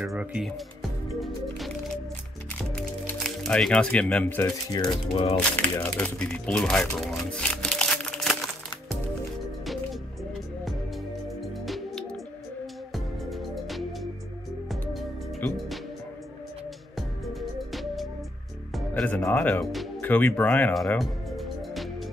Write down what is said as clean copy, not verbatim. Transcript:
Rookie. You can also get Memzes here as well. Those would be the blue hyper ones. Ooh. That is an auto. Kobe Bryant auto.